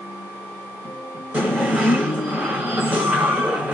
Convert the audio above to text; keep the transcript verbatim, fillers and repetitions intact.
(no speech)